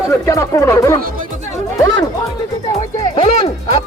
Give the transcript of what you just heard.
কেন আক্রমণ হলো বলুন, বলুন, বলুন।